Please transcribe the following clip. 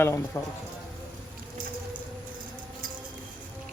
ఎలా ఉంది ఫ్లవర్స్.